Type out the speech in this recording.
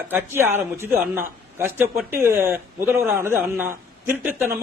கட்சி ஆரம்பிச்சது அண்ணா, கஷ்டப்பட்டு முதல்வரானது அண்ணா, திருட்டுத்தனமா.